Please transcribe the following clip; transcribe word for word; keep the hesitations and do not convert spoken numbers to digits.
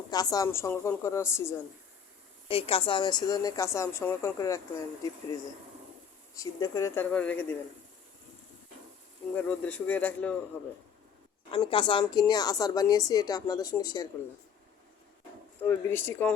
কাঁচা আম সংরক্ষণ করার সিজন। এই কাঁচা আমের সিজনে কাঁচা আম সংরক্ষণ করে রাখতে পারেন ডিপ ফ্রিজে, সিদ্ধ করে তারপরে রেখে দিবেন, কিংবা রোদ্রে শুকিয়ে রাখলেও হবে। আমি কাঁচা আম কিনে আচার বানিয়েছি, এটা আপনাদের সঙ্গে শেয়ার করলাম। তবে বৃষ্টি কম।